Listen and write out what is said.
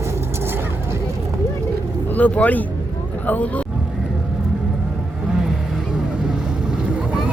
പാളി.